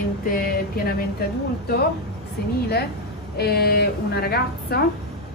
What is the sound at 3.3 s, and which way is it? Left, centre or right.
A woman's voice, left.